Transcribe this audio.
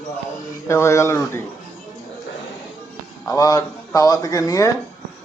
হয়ে গেল রুটি। আবার তাওয়া থেকে নিয়ে।